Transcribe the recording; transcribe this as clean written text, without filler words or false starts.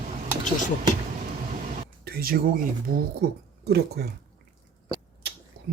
어쩔 수 없지. 돼지고기 무국 끓였고요.